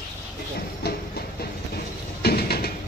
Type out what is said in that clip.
(no speech)